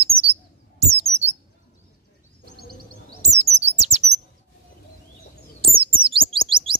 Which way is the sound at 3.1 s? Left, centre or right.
Right.